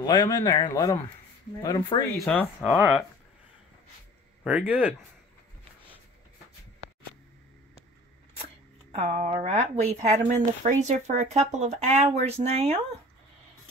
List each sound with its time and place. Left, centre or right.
0.0 s speech: centre
2.1 s speech: centre
4.5 s speech: centre
8.9 s speech: right